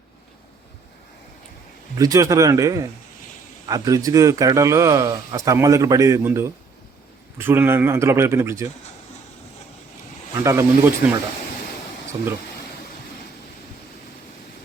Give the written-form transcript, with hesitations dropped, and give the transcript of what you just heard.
Bridge చూస్తున్నారు కదండి, ఆ బ్రిడ్జ్కి కెరటాలు ఆ స్తంభాల దగ్గర పడేది ముందు. ఇప్పుడు చూడండి అంత లోపల అయిపోయింది బ్రిడ్జ్. అంటే అంత ముందుకు వచ్చింది అన్నమాట సముద్రం.